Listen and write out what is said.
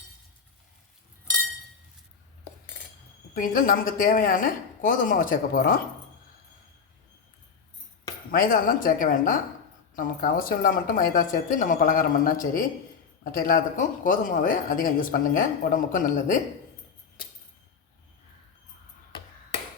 இப்போ இதில் நமக்கு தேவையான கோதுமை மாவு சேர்க்க போகிறோம். மைதாலாம் சேர்க்க வேண்டாம். நமக்கு அவசியம் இல்லாமல் மட்டும் மைதா சேர்த்து நம்ம பலகாரம் பண்ணால் சரி. மற்ற எல்லாத்துக்கும் கோதுமை மாவே அதிகம் யூஸ் பண்ணுங்கள், உடம்புக்கும் நல்லது.